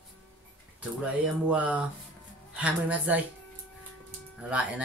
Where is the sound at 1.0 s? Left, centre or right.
Centre.